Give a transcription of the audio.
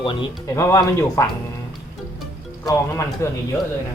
ตัวนี้ เห็นว่ามันอยู่ฝั่ง กรองน้ำมันเครื่องเนี่ยเยอะเลยนะ